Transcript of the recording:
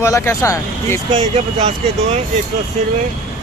वाला कैसा है? 30 का एक है, 50 के दो है, 180 रुपये।